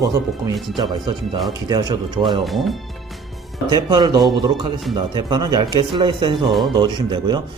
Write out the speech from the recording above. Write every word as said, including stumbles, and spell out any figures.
버섯 볶음이 진짜 맛있어집니다. 기대하셔도 좋아요. 대파를 넣어보도록 하겠습니다. 대파는 얇게 슬라이스해서 넣어주시면 되고요.